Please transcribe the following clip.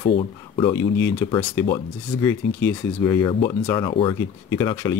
Phone without you needing to press the buttons. This is great in cases where your buttons are not working. You can actually